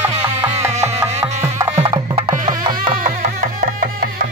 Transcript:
(no speech)